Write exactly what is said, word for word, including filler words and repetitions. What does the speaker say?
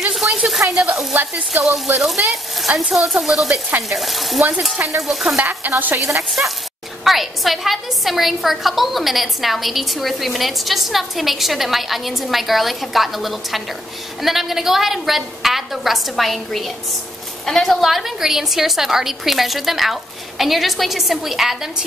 You're just going to kind of let this go a little bit until it's a little bit tender. Once it's tender, we'll come back and I'll show you the next step. Alright, so I've had this simmering for a couple of minutes now, maybe two or three minutes, just enough to make sure that my onions and my garlic have gotten a little tender. And then I'm gonna go ahead and red, add the rest of my ingredients. And there's a lot of ingredients here, so I've already pre-measured them out. And you're just going to simply add them to